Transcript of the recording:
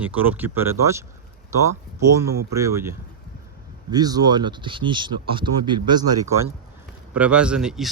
Коробки передач та повному приводі. Візуально та технічно автомобіль без нарікань. Привезений із